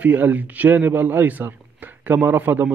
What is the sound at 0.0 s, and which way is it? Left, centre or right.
Speech, right.